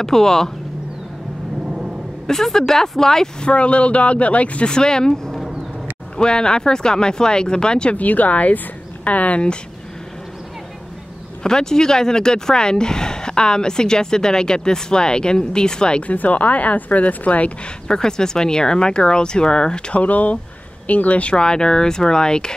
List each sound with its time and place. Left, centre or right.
0.0 s speech: centre
2.2 s speech: centre
3.4 s speech: left
4.6 s speech: centre
8.0 s speech: left
11.4 s speech: centre
16.0 s speech: left
17.8 s speech: centre
20.0 s speech: left; by 22.5 s centre